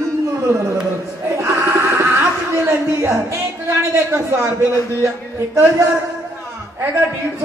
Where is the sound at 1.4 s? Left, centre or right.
Right.